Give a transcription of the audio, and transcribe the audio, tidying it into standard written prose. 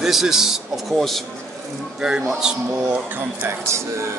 This is, of course, very much more compact.